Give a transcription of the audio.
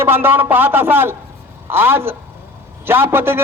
बांधवांना पाहत असाल, आज ज्या पद्धतीने.